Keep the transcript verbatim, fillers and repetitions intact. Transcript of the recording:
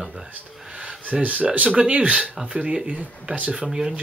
Our best. Says, uh, some good news. I feel you're better from your injury.